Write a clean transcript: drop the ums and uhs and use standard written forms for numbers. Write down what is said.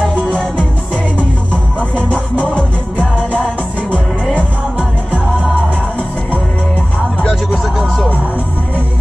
من سنين واخر محمول بجالاكسي والريحة مرجع والريحة. Ti piace questa canzone?